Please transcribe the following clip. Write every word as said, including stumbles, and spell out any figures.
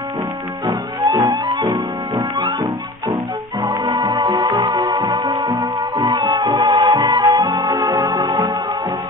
(no speech)